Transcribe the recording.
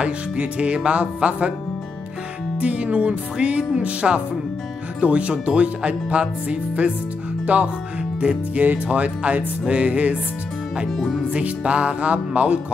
Beispiel Thema Waffen, die nun Frieden schaffen. Durch und durch ein Pazifist, doch dit gilt heut als Mist. Ein unsichtbarer Maulkorb.